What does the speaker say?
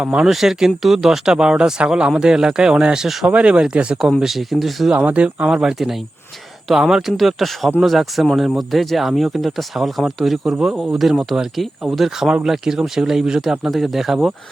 মানুষের কিন্তু 10টা 12টা ছাগল আমাদের এলাকায় অনায়াসে সবারই বাড়িতে আছে কম বেশি, কিন্তু শুধু আমার বাড়িতে নাই। তো আমার কিন্তু একটা স্বপ্ন জাগছে মনের মধ্যে যে আমিও কিন্তু একটা ছাগল খামার তৈরি করব ওদের মতো আর কি। ওদের খামারগুলো কীরকম সেগুলো এই ভিডিওতে আপনাদেরকে দেখাবো।